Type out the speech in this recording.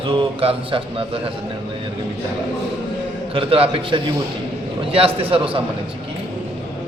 जो काल शासनाचा शासन निर्णय निर्गमित झाला, खरं तर अपेक्षा जी होती किंवा जी असते सर्वसामान्यांची की.